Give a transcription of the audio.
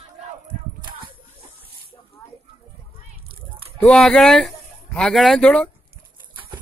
તું આગળ આય, આગળ આય થોડો.